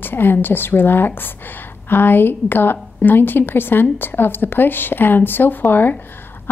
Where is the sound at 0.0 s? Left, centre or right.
Left.